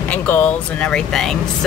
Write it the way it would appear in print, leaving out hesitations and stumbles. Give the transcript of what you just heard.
and goals and everything.